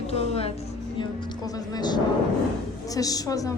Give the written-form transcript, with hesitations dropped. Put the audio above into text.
Туалет я випадково знайшла. Це що за